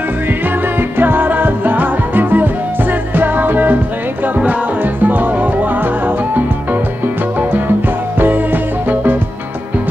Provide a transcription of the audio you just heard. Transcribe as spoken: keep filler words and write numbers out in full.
Really got a lot if you sit down and think about it for a while. Happy.